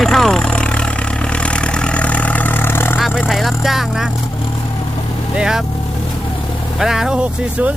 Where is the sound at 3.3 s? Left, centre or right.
Centre.